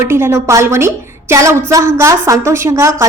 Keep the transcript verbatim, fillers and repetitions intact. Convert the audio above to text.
పోటీలలో పాల్గొని చాలా ఉత్సాహంగా, సంతోషంగా.